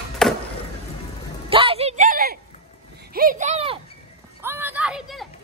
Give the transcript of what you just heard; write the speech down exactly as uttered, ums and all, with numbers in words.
Guys, he did it! He did it! Oh my god, he did it!